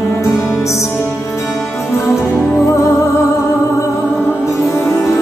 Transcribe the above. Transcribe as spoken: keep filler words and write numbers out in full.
Of the world.